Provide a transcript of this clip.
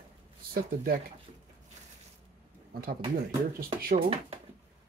Set the deck on top of the unit here just to show.